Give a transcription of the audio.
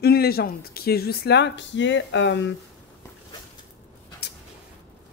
Une légende qui est juste là, qui est...